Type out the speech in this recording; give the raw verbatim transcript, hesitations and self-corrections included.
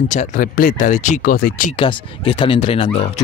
Repleta de chicos, de chicas que están entrenando.